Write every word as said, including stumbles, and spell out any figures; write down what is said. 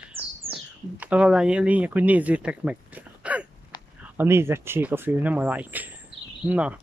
Az a lényeg, hogy nézzétek meg. A nézettség a fő, nem a like. Na.